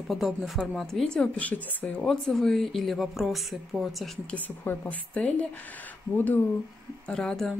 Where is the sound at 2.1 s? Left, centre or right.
Centre.